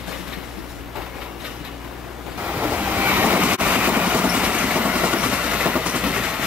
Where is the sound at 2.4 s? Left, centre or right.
Right.